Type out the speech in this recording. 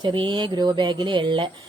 ചെറിയ ഗ്രോ ബാഗിൽ ഉള്ള.